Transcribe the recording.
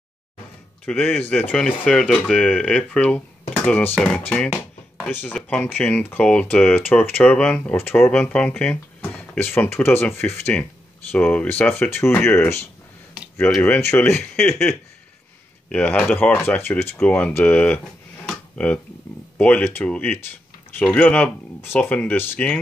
Today is the 23rd of the April 2017. This is a pumpkin called Tork Torban or Torban pumpkin. It's from 2015. So it's after 2 years. We are eventually had the heart actually to go and boil it to eat. So we are now softening the skin.